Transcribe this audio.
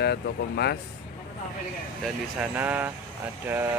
Toko emas dan di sana ada.